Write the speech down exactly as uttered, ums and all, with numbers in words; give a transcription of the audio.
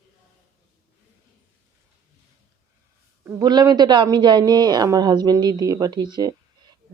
বললামই তো এটা আমি যাইনি, আমার হাজব্যান্ডই দিয়ে পাঠিয়েছে।